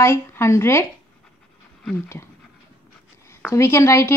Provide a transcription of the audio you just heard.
100 meter. So we can write it.